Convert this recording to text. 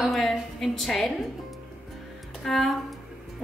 Mal entscheiden.